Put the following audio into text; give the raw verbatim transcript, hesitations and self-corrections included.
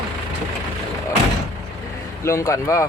ลงก่อนบ่